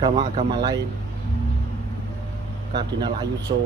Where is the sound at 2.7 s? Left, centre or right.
Centre.